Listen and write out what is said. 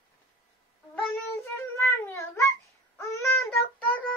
Bana izin vermiyorlar. Onlar doktora.